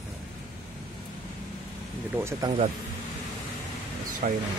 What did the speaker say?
Nhiệt độ sẽ tăng dần. Xoay này.